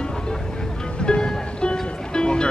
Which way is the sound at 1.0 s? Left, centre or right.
Left.